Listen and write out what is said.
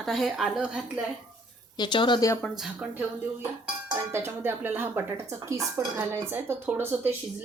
आता हे आलं घातलं आहे, याच्यावर आधी आपण झाकण ठेवून देऊया, कारण त्याच्यामध्ये आपल्याला हा बटाट्याचा किस पण घालायचा आहे. तर थोडंसं ते शिजले.